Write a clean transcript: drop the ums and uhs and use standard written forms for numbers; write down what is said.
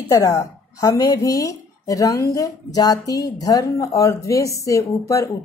तरह हमें भी रंग, जाति, धर्म और द्वेष से ऊपर।